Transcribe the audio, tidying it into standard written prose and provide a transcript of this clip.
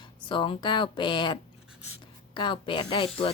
298 98ได้ตัว